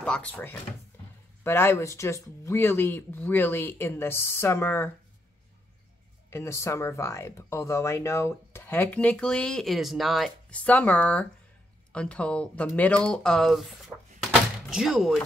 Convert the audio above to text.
Box for him. But I was just really, really in the summer vibe. Although I know technically it is not summer until the middle of June.